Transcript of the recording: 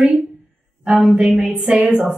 They made sales of